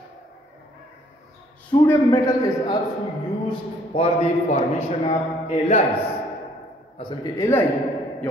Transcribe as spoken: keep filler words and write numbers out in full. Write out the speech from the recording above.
Sodium metal is also used for the formation of alloys. اصل کې alloy.